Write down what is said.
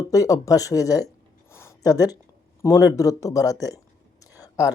অভ্যাস হয়ে যায় তাদের মনের দূরত্ব বাড়াতে। আর।